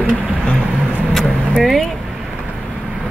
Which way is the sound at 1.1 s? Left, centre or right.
Centre.